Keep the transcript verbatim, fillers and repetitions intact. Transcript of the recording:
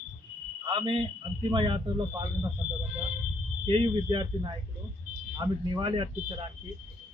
ఆమె అంతిమ యాత్రలో పాల్గొన్న సందర్భంగా కేయు విద్యార్థి నాయకులు ఆమెకు నివాళి అర్పించడానికి.